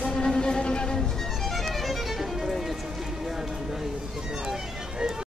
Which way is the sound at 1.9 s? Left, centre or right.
Centre.